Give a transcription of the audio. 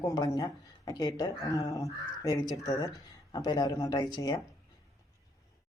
കുമ്പളങ്ങ ഒക്കെ ഇട്ട് വേവിച്ചെടുത്തത്. അപ്പോൾ എല്ലാവരും ഒന്ന് ട്രൈ ചെയ്യുക.